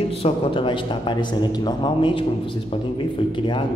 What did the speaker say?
Sua conta vai estar aparecendo aqui normalmente, como vocês podem ver, foi criado.